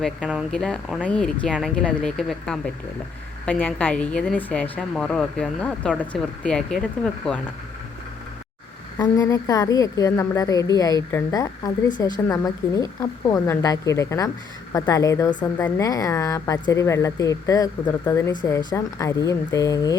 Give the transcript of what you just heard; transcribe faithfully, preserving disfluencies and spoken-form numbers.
വെക്കണമെങ്കിൽ ഉണങ്ങിയിരിക്കുകയാണെങ്കിൽ അതിലേക്ക് വെക്കാൻ പറ്റുമല്ലോ. അപ്പം ഞാൻ കഴുകിയതിന് ശേഷം മുറമൊക്കെ ഒന്ന് തുടച്ച് വൃത്തിയാക്കി എടുത്ത് വെക്കുവാണ്. അങ്ങനെ കറിയൊക്കെ നമ്മുടെ റെഡി ആയിട്ടുണ്ട്. അതിനുശേഷം നമുക്കിനി അപ്പം ഒന്ന് ഉണ്ടാക്കിയെടുക്കണം. അപ്പോൾ തലേ ദിവസം തന്നെ പച്ചരി വെള്ളത്തിൽ ഇട്ട് കുതിർത്തതിന് ശേഷം അരിയും തേങ്ങയും.